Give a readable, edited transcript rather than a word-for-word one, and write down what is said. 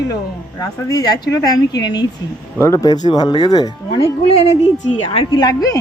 রাস্তা দিয়ে যাচ্ছিল তাই আমি কিনে নিয়েছি। বলতো পেপসি ভালো লেগেছে? অনেকগুলো এনে দিয়েছি, আর কি লাগবে?